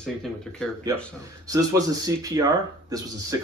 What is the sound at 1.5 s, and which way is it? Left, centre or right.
Speech, centre.